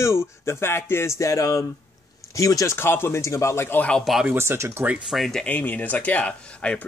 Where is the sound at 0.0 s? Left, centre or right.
Left.